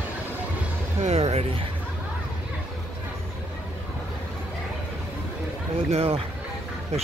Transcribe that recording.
Alrighty. I would now I